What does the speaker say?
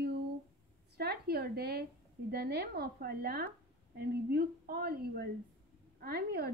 You start your day with the name of Allah and rebuke all evils. I'm your